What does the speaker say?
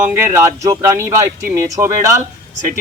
বঙ্গের রাজ্য প্রাণী বা একটি মেছো বেড়াল, সেটি।